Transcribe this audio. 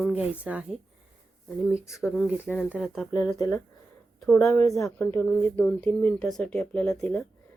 घ्यायचं आहे. आणि मिक्स करून घेतल्यानंतर आता आपल्याला त्याला थोडा वेळ झाकण ठेवून, म्हणजे 2-3 मिनटासाठी आपल्याला तिला.